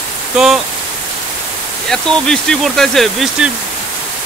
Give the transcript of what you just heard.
তো এত বৃষ্টি পড়তেছে, বৃষ্টি।